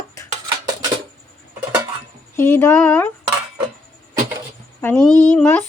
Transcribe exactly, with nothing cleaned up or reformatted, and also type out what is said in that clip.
ही डाळ आणि मस्त.